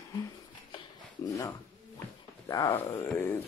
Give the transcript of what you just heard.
No.